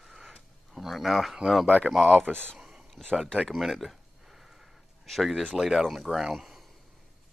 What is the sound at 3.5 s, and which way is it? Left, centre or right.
Speech, centre.